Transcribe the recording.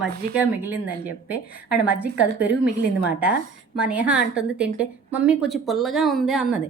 మజ్జిగ మిగిలిందని చెప్పి, అంటే మజ్జిగ కాదు పెరుగు మిగిలింది మాట. మా నేహ అంటుంది తింటే, మమ్మీ కొంచెం పుల్లగా ఉంది అన్నది.